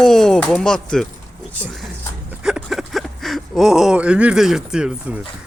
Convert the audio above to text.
Oo, bomba attı. Oo, Emir de yırttı yarısını.